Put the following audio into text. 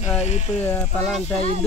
ఇప్పుడు పలానా.